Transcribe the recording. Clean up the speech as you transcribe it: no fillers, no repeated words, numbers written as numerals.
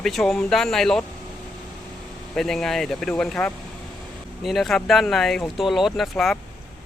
ไปชมด้านในรถ เป็นยังไง เดี๋ยวไปดูกันครับ นี่นะครับด้านในของตัวรถนะครับ